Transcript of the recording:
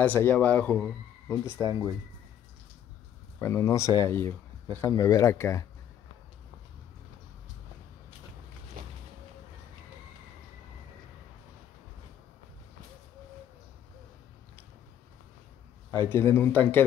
Ahí abajo. ¿Dónde están, güey? Bueno, no sé, ahí. Déjame ver acá. Ahí tienen un tanque.